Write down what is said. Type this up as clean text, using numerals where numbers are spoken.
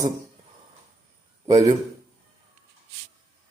വരും.